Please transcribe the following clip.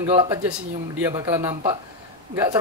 Gelap aja sih yang dia bakalan nampak, nggak.